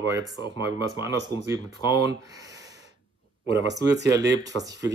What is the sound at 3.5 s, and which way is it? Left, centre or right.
Speech, centre.